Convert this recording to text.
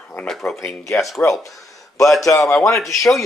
On my propane gas grill. But I wanted to show you.